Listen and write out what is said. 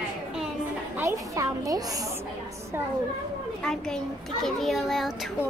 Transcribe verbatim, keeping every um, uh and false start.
And I found this, so I'm going to give you a little tour.